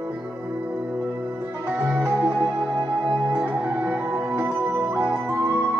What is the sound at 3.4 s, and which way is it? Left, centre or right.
Music, right.